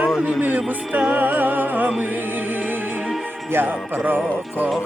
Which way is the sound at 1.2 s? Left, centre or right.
Right.